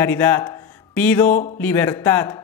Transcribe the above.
Claridad, pido libertad.